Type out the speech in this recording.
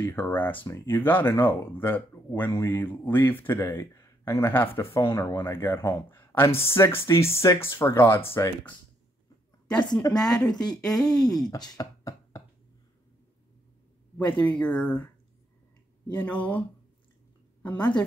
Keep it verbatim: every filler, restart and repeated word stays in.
Harass me. You got to know that when we leave today, I'm going to have to phone her when I get home. I'm sixty-six, for God's sakes. Doesn't matter the age. Whether you're, you know, a mother.